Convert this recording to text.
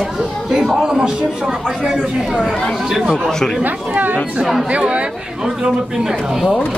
Even allemaal chips, als jij dus even... Oh, sorry. Heel hoor. Boterham met pindakaas.